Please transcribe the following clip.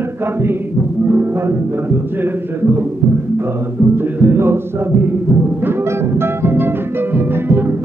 Camino a una noche redonda, la noche de los amigos.